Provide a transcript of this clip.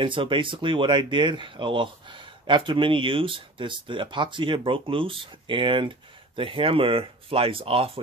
And so basically what I did, well, after many use, the epoxy here broke loose and the hammer flies off.